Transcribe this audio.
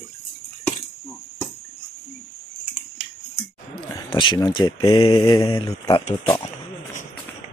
Tam sim no ces peb lug tawm rau tom.